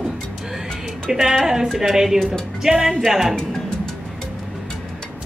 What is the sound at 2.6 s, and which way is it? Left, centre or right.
Music, centre.